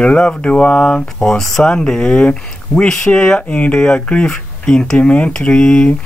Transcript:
Loved one on Sunday, we share in their grief intimately.